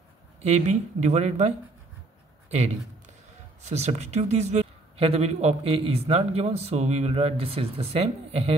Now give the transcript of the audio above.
AB divided by AD. So substitute these values. Here the value of A is not given, so we will write this is the same.